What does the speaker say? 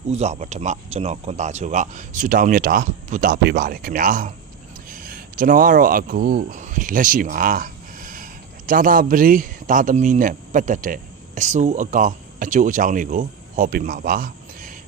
ဥစွာပထမကျွန်တော်ခွန်သားချိုကဆုတောင်းမေတ္တာပို့သပေးပါတယ်ခင်ဗျာ။ကျွန်တော်ကတော့အခုလက်ရှိမှာကြာသပတေးသားသမီးနဲ့ပတ်သက်တဲ့အဆိုးအကောင်းအကျိုးအကြောင်းတွေကိုဟောပေးမှာပါ။